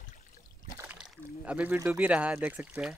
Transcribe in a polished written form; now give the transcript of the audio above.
अभी भी डूब ही रहा है, देख सकते हैं।